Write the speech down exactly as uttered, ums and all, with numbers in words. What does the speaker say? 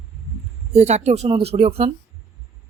এই চারটি অপশন মধ্যে সঠিক অপশান।